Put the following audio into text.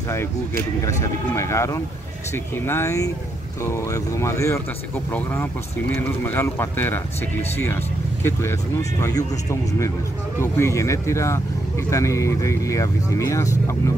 Θαϊκού και του Μικρασιατικού Μεγάρων ξεκινάει το εβδομαδιαίο εορταστικό πρόγραμμα προς τιμή ενός μεγάλου πατέρα της Εκκλησίας και του έθνους, του Αγίου Χρυσοστόμου Σμύρνης, του οποίου η γενέτειρα ήταν η Ηλία Βιθυνίας από την